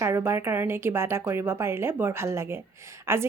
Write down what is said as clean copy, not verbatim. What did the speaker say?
কাৰোবাৰ কাৰণে কিবা এটা কৰিব পাৰিলে বৰ ভাল লাগে। আজি।